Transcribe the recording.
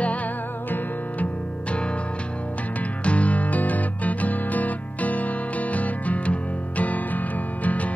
Down.